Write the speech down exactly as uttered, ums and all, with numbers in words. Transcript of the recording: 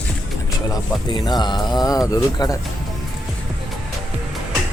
ஆக்சுவலாக பார்த்தீங்கன்னா அது ஒரு கடை.